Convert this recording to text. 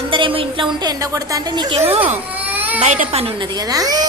అందరేమో ఇంట్లో ఉంటే ఎండ కొడతా అంటే నీకేమో బయట పని ఉన్నది కదా.